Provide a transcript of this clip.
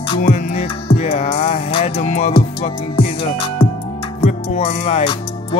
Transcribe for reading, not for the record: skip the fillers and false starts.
Doing it, yeah, I had to motherfucking get a grip on life.